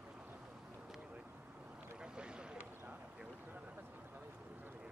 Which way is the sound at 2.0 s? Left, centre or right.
Centre.